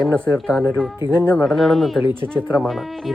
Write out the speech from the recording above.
നസീർ താനൊരു തികഞ്ഞ നടനാണെന്ന് തെളിയിച്ച ചിത്രമാണ്.